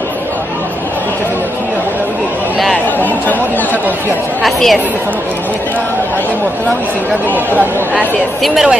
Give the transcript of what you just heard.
Con muchas energías, buena vida, Claro. Con mucho amor y mucha confianza. Así es. Ellos son los que demuestran, han demostrado y seguirán demostrando. Así es, sin vergüenza.